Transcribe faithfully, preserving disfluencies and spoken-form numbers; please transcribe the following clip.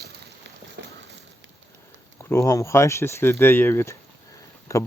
Кругом хащі, сліди є від.